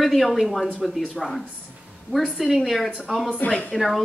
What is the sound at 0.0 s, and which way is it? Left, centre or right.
Speech, centre.